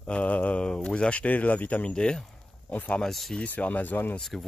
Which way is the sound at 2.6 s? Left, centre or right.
Left.